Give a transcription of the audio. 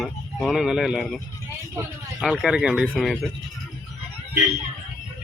ഓണം ഇന്നലെ അല്ലായിരുന്നു. ആൾക്കാരൊക്കെ ഉണ്ട് ഈ സമയത്ത്.